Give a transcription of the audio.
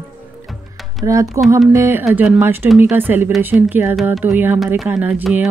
रात को हमने जन्माष्टमी का सेलिब्रेशन किया था, तो ये हमारे कान्हा जी हैं।